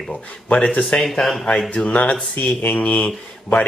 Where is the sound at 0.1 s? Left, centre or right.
Left.